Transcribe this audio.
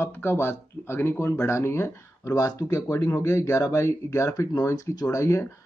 आपका वास्तु अग्निकोण बढ़ा नहीं है और वास्तु के अकॉर्डिंग हो गया। 11 by 11 feet 9 inch की चौड़ाई है।